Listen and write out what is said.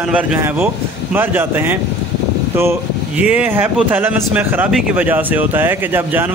जानवर जो हैं वो मर जाते हैं। तो ये हाइपोथैलेमस में ख़राबी की वजह से होता है कि जब जानवर।